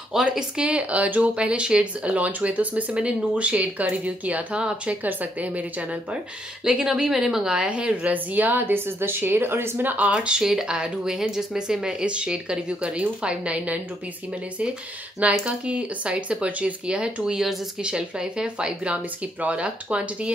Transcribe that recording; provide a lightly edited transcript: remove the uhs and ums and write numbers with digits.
और इसके जो पहले शेड्स लॉन्च हुए थे उसमें से मैंने नूर शेड का रिव्यू किया था, आप चेक कर सकते हैं मेरे चैनल पर। लेकिन अभी मैंने मंगाया है Razia, this is the shade, और इसमें ना 8 शेड ऐड हुए हैं जिसमें से मैं इस शेड का रिव्यू कर रही हूँ। 599 रुपीज़ की मैंने इसे नायका की साइट से परचेज किया है। 2 ईयर्स इसकी शेल्फ लाइफ है, 5 ग्राम इसकी प्रोडक्ट क्वांटिटी।